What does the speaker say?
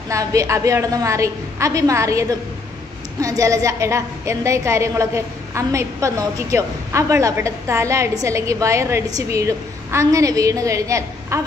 അഭി അവിടെ നിന്ന് മാറി. അഭി മാറിയതും ജലജ, എടാ എന്തായി കാര്യങ്ങളൊക്കെ? അമ്മ ഇപ്പം നോക്കിക്കോ, അവൾ അവിടെ തല അടിച്ചല്ലെങ്കിൽ വയറടിച്ച് വീഴും. അങ്ങനെ വീണ് കഴിഞ്ഞാൽ.